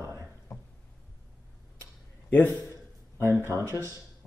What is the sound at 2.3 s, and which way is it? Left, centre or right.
Speech, left.